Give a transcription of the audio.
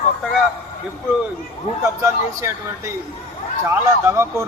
కొత్తగా ఎప్పుడు భూ కబ్జాలు చేసేటువంటి చాలా దగాకోరు.